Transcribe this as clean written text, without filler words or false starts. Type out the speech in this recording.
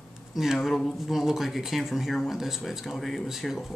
You know, it won't look like it came from here and went this way. It's going to look like it was here the whole